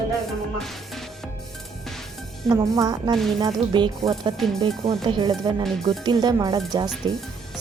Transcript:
ನಮ್ಮಮ್ಮ. ನಮ್ಮಮ್ಮ ನಾನು ಏನಾದರೂ ಬೇಕು ಅಥವಾ ತಿನ್ನಬೇಕು ಅಂತ ಹೇಳಿದ್ರೆ ನನಗೆ ಗೊತ್ತಿಲ್ಲದೆ ಮಾಡೋದು ಜಾಸ್ತಿ.